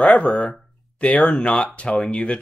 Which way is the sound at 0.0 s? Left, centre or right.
Left.